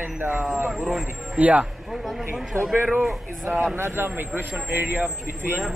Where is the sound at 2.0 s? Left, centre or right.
Centre.